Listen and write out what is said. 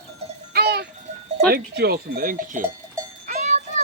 En küçüğü olsun da en küçüğü.